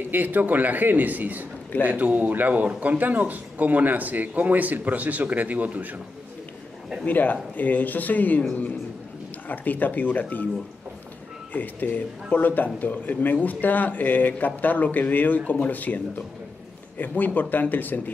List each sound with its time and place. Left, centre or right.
0.1 s a man's voice: right
7.1 s speech: left
9.5 s speech: left
11.5 s speech: left